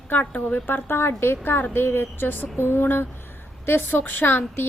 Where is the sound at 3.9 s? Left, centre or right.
Left.